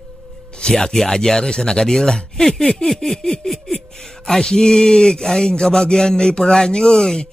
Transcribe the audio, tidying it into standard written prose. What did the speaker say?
Si Aki ajar sana ka dieu lah. Asyik aing kabagian deui peran euy.